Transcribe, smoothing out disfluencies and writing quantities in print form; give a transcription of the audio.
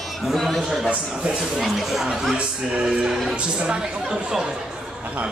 No wyglądasz jak basen, a tutaj co to mamy? A, tu jest przystanek autobusowy. Aha.